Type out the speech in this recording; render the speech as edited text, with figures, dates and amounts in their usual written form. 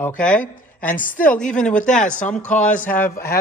Okay? And still, even with that, some cars have